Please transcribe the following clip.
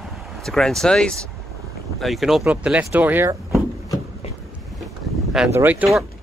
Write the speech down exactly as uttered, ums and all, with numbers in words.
It's a grand size. Now you can open up the left door here and the right door.